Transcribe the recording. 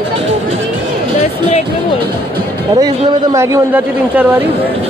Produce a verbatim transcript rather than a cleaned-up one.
दस मिनट में बोल। अरे इसमें तो मैगी बन जाती तीन चार बारी।